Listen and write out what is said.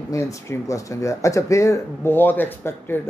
Main stream question जो है। अच्छा, फिर बहुत एक्सपेक्टेड।